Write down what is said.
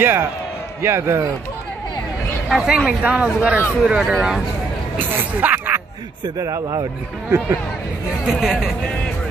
Yeah, the... I think McDonald's got our food order wrong. Said that out loud.